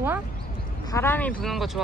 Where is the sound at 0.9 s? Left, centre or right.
Centre.